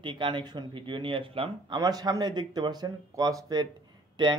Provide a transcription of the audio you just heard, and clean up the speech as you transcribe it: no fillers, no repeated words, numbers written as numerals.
একটি connection video নিয়ে আসলাম। আমার সামনে দেখতে পাচ্ছেন কসপেট ট্যাঙ্ক।